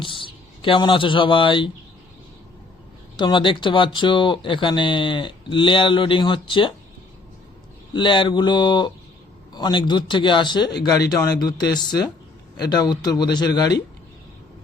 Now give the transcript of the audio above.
কেমন আছো সবাই? তোমরা দেখতে পাচ্ছ এখানে লেয়ার লোডিং হচ্ছে। লেয়ারগুলো অনেক দূর থেকে আসে, গাড়িটা অনেক দূর থেকে এসছে। এটা উত্তরপ্রদেশের গাড়ি।